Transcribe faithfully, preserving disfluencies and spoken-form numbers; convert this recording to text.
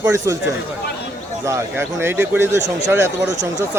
পরে চলছেন। যাক, এখন এইটা করে যে সংসারে এত বড় সংসার।